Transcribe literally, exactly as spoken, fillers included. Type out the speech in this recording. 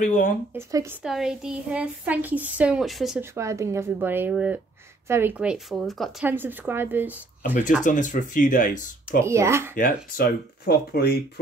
Everyone. It's Pokestar A D here. Thank you so much for subscribing, everybody. We're very grateful. We've got ten subscribers. And we've just done this for a few days, properly. Yeah. Yeah, so properly,